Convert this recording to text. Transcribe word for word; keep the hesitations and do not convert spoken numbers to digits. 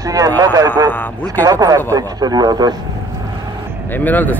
資源もだいぶ少なくなってきているようです。 에메랄드.